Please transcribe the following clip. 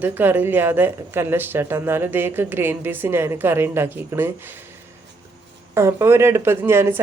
ഇത് കറി ഇല്ലാതെ നല്ല ഇഷ്ടമാട്ടോ. എന്നാലും ഇതേക്ക് ഗ്രീൻ പീസ് ഞാൻ കറി ഉണ്ടാക്കിക്കണ്. അപ്പോൾ ഒരടുപ്പത്ത് ഞാൻ.